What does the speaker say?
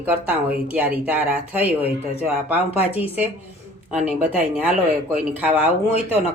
કરતા હોય ત્યારે તારા થઈ હોય તો જો આ પાઉંભાજી છે અને બધાયને હાલો, એ કોઈને ખાવા આવવું હોય તો.